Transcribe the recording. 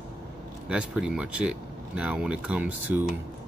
That's pretty much it. Now, when it comes to